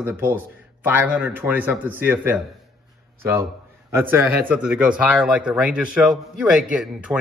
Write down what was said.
That pulls 520 something CFM. So let's say I had something that goes higher like the ranges show. You ain't getting 20.